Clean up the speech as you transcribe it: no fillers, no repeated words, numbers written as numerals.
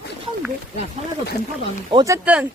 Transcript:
야, 산에서 전파도 안. 어쨌든.